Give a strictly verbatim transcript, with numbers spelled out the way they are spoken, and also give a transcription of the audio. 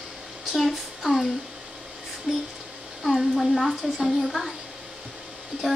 Can't um sleep um when monsters are nearby. It